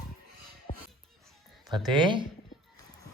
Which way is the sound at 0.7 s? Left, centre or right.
Centre.